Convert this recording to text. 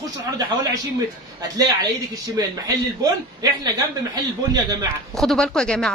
تخش الحارة دي حوالي 20 متر، هتلاقي على إيدك الشمال محل البن، إحنا جنب محل البن يا جماعة. وخدوا بالكم يا جماعة.